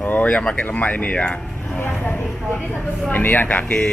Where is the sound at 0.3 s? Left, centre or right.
Centre.